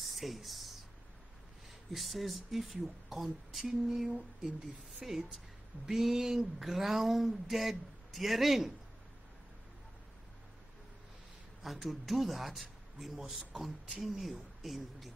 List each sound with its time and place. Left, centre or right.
0.0 s a sound: centre
1.9 s speech: centre
11.6 s speech: centre
13.2 s a man's voice: right
14.0 s speech: centre